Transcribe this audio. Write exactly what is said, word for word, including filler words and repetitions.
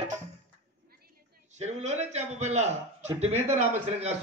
చెరువులోనే చేప పిల్ల, చెట్టు మీద రామశిలంగా.